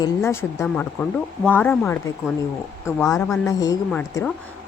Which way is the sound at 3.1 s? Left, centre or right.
Centre.